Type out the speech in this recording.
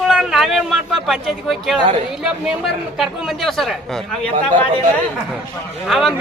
ನಾವೇನ್ ಮಾಡ್ಪ, ಪಂಚಾಯತಿಗೆ ಹೋಗಿ ಕೇಳ. ಇಲ್ಲಿ ಒಬ್ಬ ಮೆಂಬರ್ ಕರ್ಕೊಂಡ್ ಬಂದೇವ್ ಸರ್. ಅವ ಎತ್ತ ಅವ.